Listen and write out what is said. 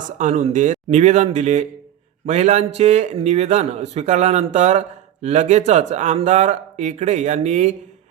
आणून देत निवेदन दिले. महिलांचे निवेदन स्वीकारल्यानंतर लगेचच आमदार एकडे यांनी.